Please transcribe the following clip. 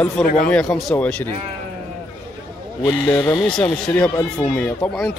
1425، والرميسة مشتريها ب 1100. طبعا انتوا.